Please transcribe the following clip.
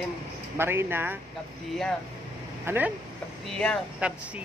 Marina. Kabsiya. Ano yan? Kabsiya. Tabsi.